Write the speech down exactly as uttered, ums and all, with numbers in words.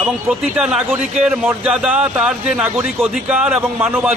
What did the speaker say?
এবং প্রতিটা নাগরিকের মর্যাদা, তার যে নাগরিক অধিকার এবং মানবাধিকার।